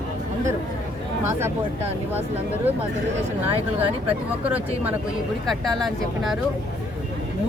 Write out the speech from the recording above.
అందరూ మాసాపేట నివాసులందరూ, మా తెలుగుదేశం నాయకులు కానీ ప్రతి ఒక్కరు వచ్చి మనకు ఈ గుడి కట్టాలని చెప్పినారు.